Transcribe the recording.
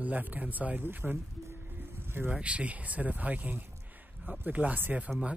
Left-hand side, which meant we were actually sort of hiking up the glacier for